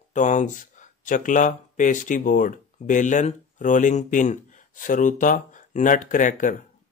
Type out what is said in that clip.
Tongs, चकला, pastry board, बेलन, rolling pin, Saruta, नट cracker.